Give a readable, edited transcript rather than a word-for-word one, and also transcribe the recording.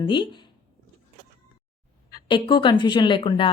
ఎక్కువ కన్ఫ్యూజన్ లేకుండా.